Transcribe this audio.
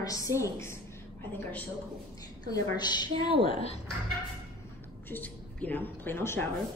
Our sinks, I think, are so cool. So we have our shower, just, you know, plain old shower.